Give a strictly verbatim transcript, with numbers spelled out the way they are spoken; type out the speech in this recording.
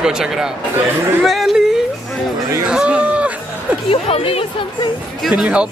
Go check it out. Meli! Can you help me with something? Can you help?